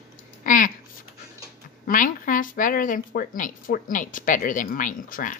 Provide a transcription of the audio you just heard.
Minecraft's better than Fortnite. Fortnite's better than Minecraft.